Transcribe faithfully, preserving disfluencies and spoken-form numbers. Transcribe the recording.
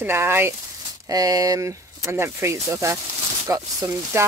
Tonight, um, and then for each other. Got some.